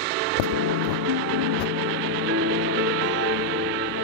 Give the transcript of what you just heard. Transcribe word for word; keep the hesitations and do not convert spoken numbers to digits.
(no speech)